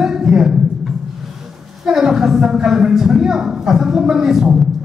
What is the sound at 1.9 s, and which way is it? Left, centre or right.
A woman's voice, centre.